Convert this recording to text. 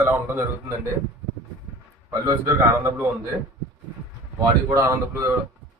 ఇలా ఉండడం జరుగుతుందండి. పళ్ళు వచ్చేటప్పటికి ఆనంద బ్లూ ఉంది. బాడీ కూడా ఆనంద బ్లూ.